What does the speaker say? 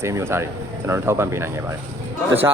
ဆေးမျိုးစားတွေကျွန်တော်တို့ထောက်ပံ့ပေးနိုင်ခဲ့ပါတယ်။တခြား